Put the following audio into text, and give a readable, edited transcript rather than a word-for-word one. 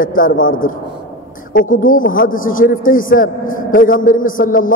Vardır. Okuduğum hadis-i şerifte ise Peygamberimiz sallallahu